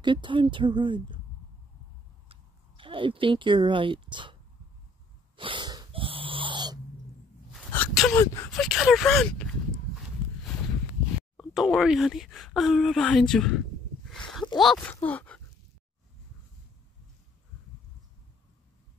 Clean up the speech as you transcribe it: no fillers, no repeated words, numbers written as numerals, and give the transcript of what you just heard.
Good time to run. I think you're right. Come on, we gotta run! Don't worry, honey. I'm right behind you. What?